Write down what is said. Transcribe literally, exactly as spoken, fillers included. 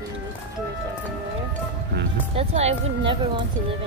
With tourists everywhere. Mm-hmm. That's why I would never want to live.